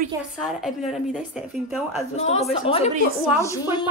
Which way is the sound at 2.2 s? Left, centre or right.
Centre.